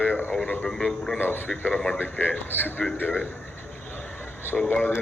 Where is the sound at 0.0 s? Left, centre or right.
Left.